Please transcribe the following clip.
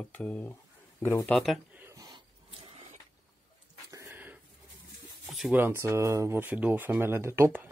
Greutatea. Cu siguranță vor fi două femele de top.